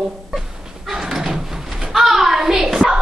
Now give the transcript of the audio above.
I missed.